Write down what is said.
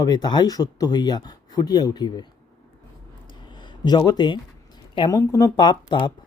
তবে তাহাই সত্য হইয়া ফুটিয়া উঠিবে। জগতে এমন কোনো পাপ তাপ।